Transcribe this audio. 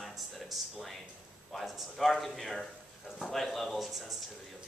That explain why is it so dark in here, because of the light levels, the sensitivity of the